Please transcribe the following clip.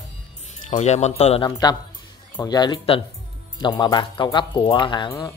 Còn dây Monster là 500. Còn dây Litton đồng màu bạc cao cấp của hãng.